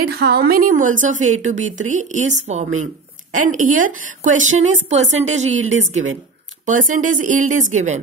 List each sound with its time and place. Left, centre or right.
0.1 s a woman's voice: right
5.6 s a woman's voice: right
6.6 s a woman's voice: right